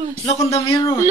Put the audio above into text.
Look on the mirror.